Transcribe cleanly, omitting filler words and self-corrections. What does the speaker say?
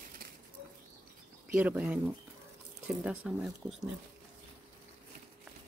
Первое, оно всегда самое вкусное.